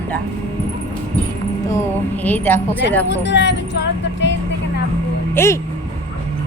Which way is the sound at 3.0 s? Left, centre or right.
Left.